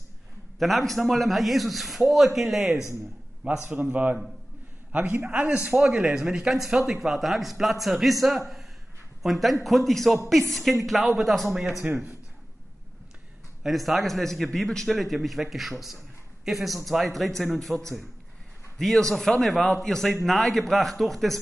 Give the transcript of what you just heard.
Dann habe ich es nochmal dem Herr Jesus vorgelesen. Was für ein Wahn. Habe ich ihm alles vorgelesen. Wenn ich ganz fertig war, dann habe ich das Blatt zerrissen und dann konnte ich so ein bisschen glauben, dass er mir jetzt hilft. Eines Tages lese ich eine Bibelstelle, die hat mich weggeschossen. Epheser 2, 13 und 14. Die ihr so ferne wart, ihr seid nahegebracht durch das